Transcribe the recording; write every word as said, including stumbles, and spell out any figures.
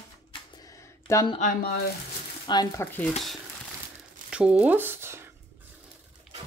Dann einmal ein Paket Toast.